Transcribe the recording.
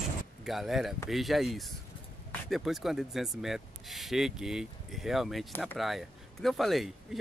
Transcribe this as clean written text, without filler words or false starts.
Galera, veja isso. Depois que eu andei 200 metros, cheguei realmente na praia. Como eu falei,